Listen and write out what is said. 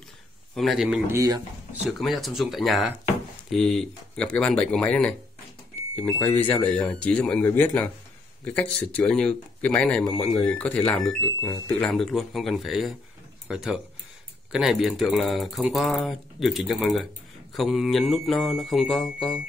Hôm nay thì mình đi sửa cái máy giặt Samsung tại nhà thì gặp cái ban bệnh của máy này này, thì mình quay video để chỉ cho mọi người biết là cái cách sửa chữa như cái máy này mà mọi người có thể làm được, tự làm được luôn, không cần phải thợ. Cái này bị hiện tượng là không có điều chỉnh được mọi người, không nhấn nút nó không có.